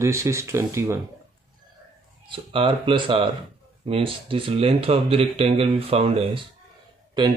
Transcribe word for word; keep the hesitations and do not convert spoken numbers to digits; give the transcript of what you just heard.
This is twenty-one. So R plus R means this length of the rectangle we found as twenty.